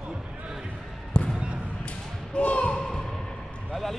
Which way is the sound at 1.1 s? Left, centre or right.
Left.